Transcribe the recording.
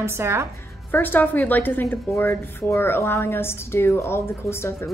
I'm Sarah. First off, we'd like to thank the board for allowing us to do all of the cool stuff that